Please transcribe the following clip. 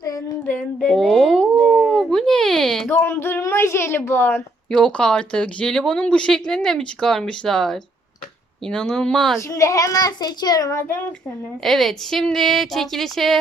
Dın dın dın. Oo, bu ne? Dondurma jelibon. Yok artık. Jelibonun bu şeklini de mi çıkarmışlar? İnanılmaz. Şimdi hemen seçiyorum. Hazır mısınız? Evet, şimdi çekilişe.